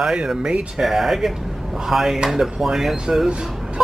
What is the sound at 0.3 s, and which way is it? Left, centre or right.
Speech, centre.